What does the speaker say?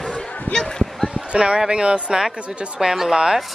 Look. So now we're having a little snack because we just swam a lot.